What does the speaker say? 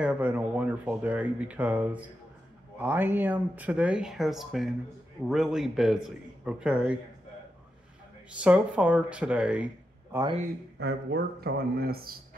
Having a wonderful day because today has been really busy, okay? So far today, I have worked on this.